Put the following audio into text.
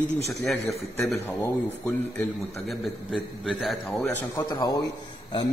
دي مش هتلاقيها غير في ال tab الهواوي وفي كل المنتجات بتاعه هواوي، عشان خاطر هواوي.